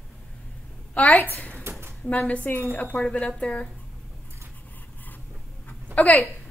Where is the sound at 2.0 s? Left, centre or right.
Left.